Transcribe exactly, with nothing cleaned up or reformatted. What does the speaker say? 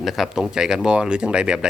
นะครับตรงใจกันบ่หรือจังใดแบบใด